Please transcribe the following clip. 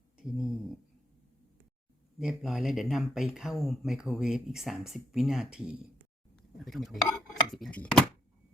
ที่นี่ เรียบร้อยแล้วเดี๋ยวนำไปเข้าไมโครเวฟอีก 30 วินาที ไปเข้าไมโครเวฟ30 วินาที